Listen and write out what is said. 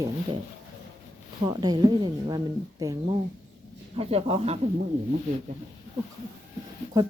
ข็งแต่เคาะได้เลยเลยนี่ว่ามันแตงโม เขาจะเขาหักมืออื่นมันคือจะ ข้อย